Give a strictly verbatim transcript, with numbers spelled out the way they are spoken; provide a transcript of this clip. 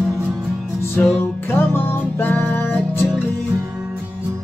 So come on back to me.